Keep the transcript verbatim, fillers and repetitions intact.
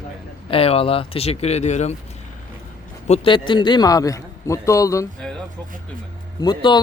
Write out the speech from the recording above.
Eyvallah. Teşekkür ediyorum. Mutlu ettim değil mi abi? Mutlu oldun. Evet abi, çok mutluyum ben. Mutlu.